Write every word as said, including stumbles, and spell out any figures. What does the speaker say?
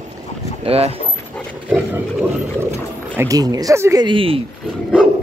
Diba? Aging. Just look at him.